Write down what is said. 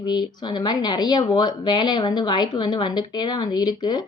So அந்த மாதிரி நிறைய வேலை வந்து வாய்ப்பு வந்து வந்துக்கிட்டே தான் வந்து இருக்குது.